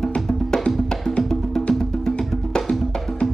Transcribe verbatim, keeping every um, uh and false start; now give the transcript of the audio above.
(no speech)